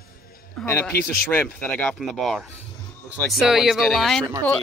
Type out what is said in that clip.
And a piece of shrimp that I got from the bar. Looks like so you have a line.